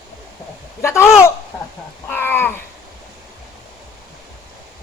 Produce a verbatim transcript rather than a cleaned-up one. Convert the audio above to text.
Satu. Ah.